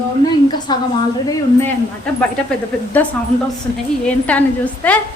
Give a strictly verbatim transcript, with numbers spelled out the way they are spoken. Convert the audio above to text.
ఇంకా సగం ఆల్రెడీ ఉన్నాయన్నమాట. బయట పెద్ద పెద్ద సౌండ్ వస్తున్నాయి, ఏంటని చూస్తే.